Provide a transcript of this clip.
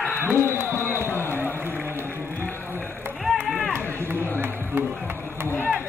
Мук.